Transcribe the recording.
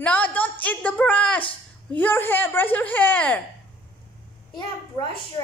No, don't eat the brush. Your hair, brush your hair. Yeah, brush your